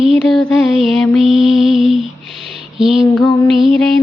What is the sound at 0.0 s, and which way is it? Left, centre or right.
Mantra, centre.